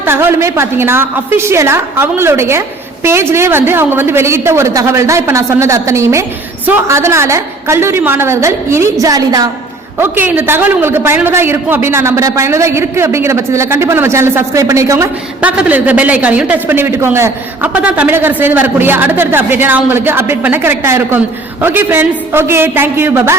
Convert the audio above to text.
தகவலுமே பார்த்தீங்கன்னா அபிஷியலா அவங்களுடைய பேஜ்லயே வந்து அவங்க வந்து வெளியிட்ட ஒரு தகவல் தான் இப்ப நான் சொன்னது அத்தனையுமே. சோ அதனால கல்லூரி மாணவர்கள் இனி ஜாலி தான். ஓகே, இந்த தகவல் உங்களுக்கு பயனுள்ளதா இருக்கும் அப்படின்னு நான் நம்புறேன். பயனுள்ளதா இருக்கு அப்படிங்கிற பட்சத்தில் கண்டிப்பா நம்ம சேனல் சப்ஸ்கிரைப் பண்ணிக்கோங்க. பக்கத்துல இருக்கிற பெல் ஐக்கானையும் டச் பண்ணி விட்டுக்கோங்க. அப்பதான் தமிழக அரசுலேருந்து வரக்கூடிய அடுத்தடுத்த அப்டேட்டை நான் உங்களுக்கு அப்டேட் பண்ண கரெக்டா இருக்கும். Okay friends, okay, thank you, bye.